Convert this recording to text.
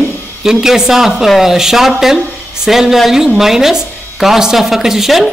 In case of short term, sale value minus cost of acquisition.